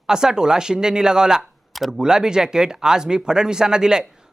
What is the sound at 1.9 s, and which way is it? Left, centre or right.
Speech, centre.